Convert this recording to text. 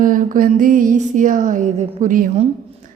வந்து ஈஸியாக இது புரியும்.